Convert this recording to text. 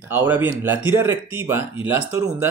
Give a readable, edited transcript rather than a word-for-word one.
Ahora bien, la tira reactiva y las torundas